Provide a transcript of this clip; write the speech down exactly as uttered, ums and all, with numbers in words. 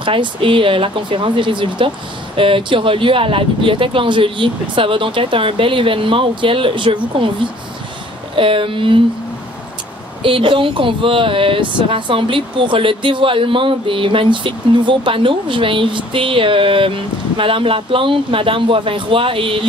Presse et euh, la conférence des résultats euh, qui aura lieu à la bibliothèque Langelier. Ça va donc être un bel événement auquel je vous convie. Euh, et donc, on va euh, se rassembler pour le dévoilement des magnifiques nouveaux panneaux. Je vais inviter euh, Madame Laplante, Madame Boivin-Roy et